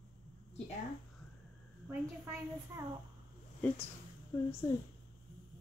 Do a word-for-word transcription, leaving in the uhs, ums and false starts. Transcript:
Yeah. When did you find this out? It's, let me see.